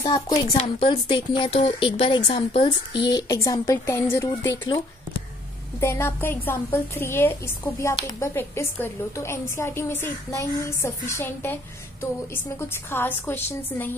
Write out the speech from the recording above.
आपको एग्जाम्पल्स देखने हैं तो एक बार एग्जाम्पल्स, ये एग्जाम्पल 10 जरूर देख लो। Then आपका एग्जाम्पल 3 है, इसको भी आप एक बार प्रैक्टिस कर लो। तो एनसीईआरटी में से इतना ही सफिशिएंट है, तो इसमें कुछ खास क्वेश्चंस नहीं।